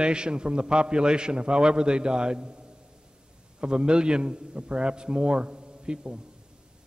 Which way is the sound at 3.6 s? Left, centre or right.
Right.